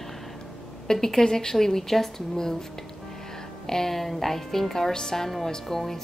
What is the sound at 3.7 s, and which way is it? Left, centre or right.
A woman's voice, centre.